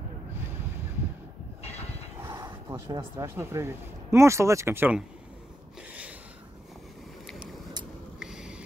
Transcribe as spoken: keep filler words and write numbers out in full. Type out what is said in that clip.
Плашмя страшно прыгать. Ну, можешь солдатиком все равно.